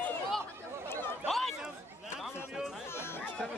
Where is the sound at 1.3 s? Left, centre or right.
Centre.